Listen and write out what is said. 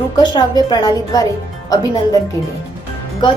दृकश्राव्य प्रणालीद्वारे अभिनंदन केले.